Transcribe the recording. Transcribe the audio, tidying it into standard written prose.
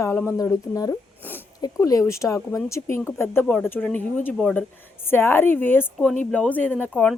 చాలామంది అడుగుతున్నారు, ఎక్కువ లేవు స్టాక్. మంచి పింక్ పెద్ద బార్డర్ చూడండి, హ్యూజ్ బార్డర్. శారీ వేసుకొని బ్లౌజ్ ఏదైనా.